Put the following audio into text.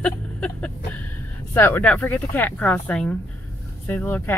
So don't forget the cat crossing. See the little cat.